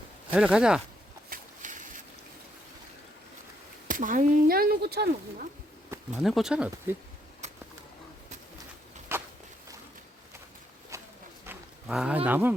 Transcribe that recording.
하율아, 가자. 만년고차는 없나? 마늘 고차는 없지. 아, 나무.